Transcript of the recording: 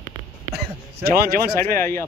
जवान जवान साइड में आइए आप।